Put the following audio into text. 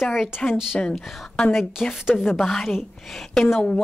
Our attention on the gift of the body in the